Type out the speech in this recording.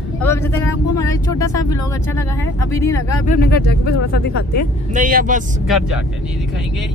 अब अभी तक आपको हमारा छोटा सा व्लॉग अच्छा लगा है, अभी नहीं लगा, अभी हमने घर जाके भी थोड़ा सा दिखाते हैं। नहीं, अब बस घर जाके नहीं दिखाएंगे।